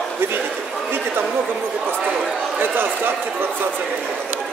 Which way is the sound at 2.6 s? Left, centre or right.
Right.